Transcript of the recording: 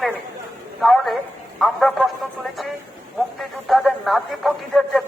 তাহলে আমরা প্রশ্ন তুলেছি, মুক্তিযোদ্ধাদের নাতিপুতিদের যে